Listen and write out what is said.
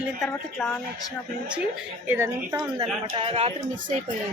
వెళ్ళిన తర్వాత ఇట్లా వచ్చినప్పటి నుంచి ఇదంతా ఉందన్నమాట. రాత్రి మిస్ అయిపోయాను.